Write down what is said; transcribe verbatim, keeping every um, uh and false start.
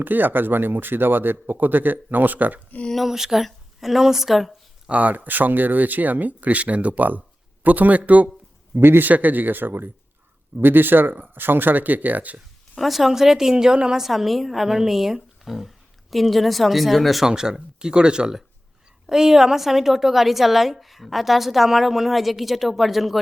আকাশবাণী মুর্শিদাবাদের পক্ষ থেকে নমস্কার। নমস্কার। নমস্কার। আর সঙ্গে রয়েছি আমি কৃষ্ণেন্দু পাল। প্রথমে একটু বিদিশাকে জিজ্ঞাসা করি, বিদিশার সংসারে কে কে আছে? আমার সংসারে তিনজন, আমার স্বামী আর আমার মেয়ে, তিনজনের সংসার। তিনজনের সংসার কি করে চলে? ওই আমার স্বামী টোটো গাড়ি চালায়, আর তার সাথে আমারও মনে হয় যে কিছু একটা উপার্জন করি।